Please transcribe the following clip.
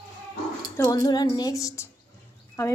তো বন্ধুরা, নেক্সট আমি।